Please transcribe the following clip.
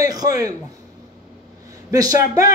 חול. בשבת.